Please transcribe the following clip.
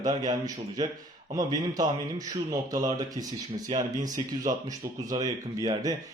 Kadar gelmiş olacak. Ama benim tahminim şu noktalarda kesişmesi, yani 1869'lara yakın bir yerde.